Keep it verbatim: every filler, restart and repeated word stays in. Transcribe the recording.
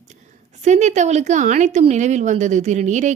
சிந்தித்தவளுக்கு அனைத்தும் நினைவில் வந்தது. திருநீரை.